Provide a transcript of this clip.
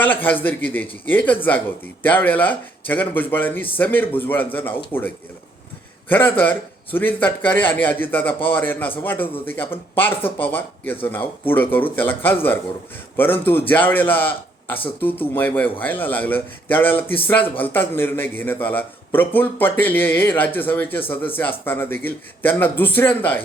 मला खासदारकी द्यायची, एकच जागा होती. त्यावेळेला छगन भुजबळांनी समीर भुजबळांचं नाव पुढं केलं. खरं तर सुनील तटकरे आणि अजितदादा पवार यांना असं वाटत होतं की आपण पार्थ पवार याचं नाव पुढं करू, त्याला खासदार करू. परंतु ज्या वेळेला असं तू तू मै मै व्हायला लागलं, त्यावेळेला तिसराच भलताच निर्णय घेण्यात आला. प्रफुल्ल पटेल हे राज्यसभेचे सदस्य असताना देखील त्यांना दुसऱ्यांदा.